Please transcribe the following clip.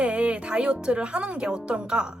다이어트를 하는 게 어떤가?